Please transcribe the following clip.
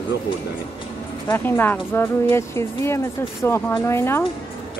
خوردنی. وقتی مغزا روی چیزیه مثل سوهان و اینا.